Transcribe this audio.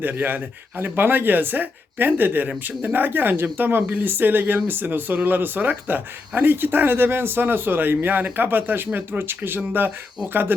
Der yani. Hani bana gelse ben de derim. Şimdi Nagihan'cığım tamam bir listeyle gelmişsin o soruları sorak da hani iki tane de ben sana sorayım. Yani Kabataş metro çıkışında o kadın.